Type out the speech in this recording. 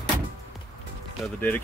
Now the data